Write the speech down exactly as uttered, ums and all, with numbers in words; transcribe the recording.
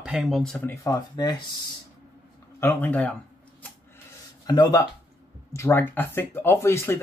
Paying one seventy-five for this. I don't think I am. I know that drag, I think obviously.